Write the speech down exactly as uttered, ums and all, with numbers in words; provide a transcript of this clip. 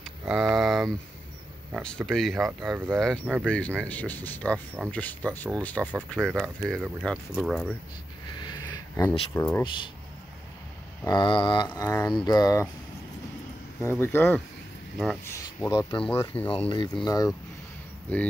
Um, that's the bee hut over there. No bees in it, it's just the stuff. I'm just, that's all the stuff I've cleared out of here that we had for the rabbits and the squirrels. Uh, and uh, there we go. That's what I've been working on, even though the